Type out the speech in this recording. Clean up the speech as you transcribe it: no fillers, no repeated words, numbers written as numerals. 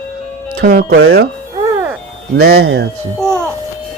켜놓을 거예요? 네, 해야지.